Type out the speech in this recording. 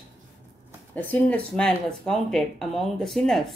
The sinless man was counted among the sinners.